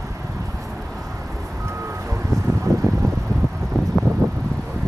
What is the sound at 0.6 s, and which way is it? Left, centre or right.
Vehicle, centre.